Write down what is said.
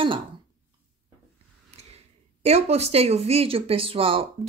Canal. Eu postei o vídeo, pessoal,